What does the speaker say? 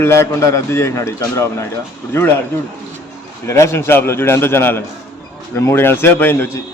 లేకుండా రద్దు చేసినాడు ఈ చంద్రబాబు నాయుడు. ఇప్పుడు చూడు, ఆడ చూడు, ఇక్కడ రేషన్ షాప్లో చూడు ఎంత జనాలు. ఇప్పుడు 3 గంటల సేపు అయింది వచ్చి.